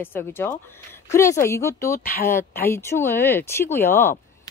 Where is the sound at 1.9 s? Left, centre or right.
Left.